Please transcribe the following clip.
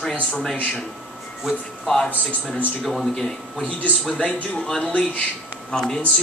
Transformation with 5-6 minutes to go in the game. When they do unleash, and I'm being serious.